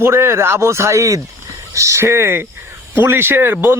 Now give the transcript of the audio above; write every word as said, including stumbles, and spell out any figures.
রংপুরের আবু সাইদ, সে পুলিশের।